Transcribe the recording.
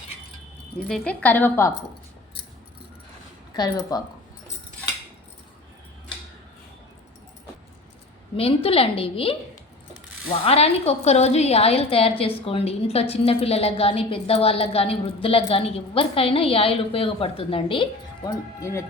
ఇదైతే కరివేపాకు, మెంతులండి ఇవి. వారానికి ఒక్కరోజు ఈ ఆయిల్ తయారు చేసుకోండి. ఇంట్లో చిన్నపిల్లలకు కానీ, పెద్దవాళ్ళకు కానీ, వృద్ధులకు కానీ ఎవరికైనా ఈ ఆయిల్ ఉపయోగపడుతుందండి.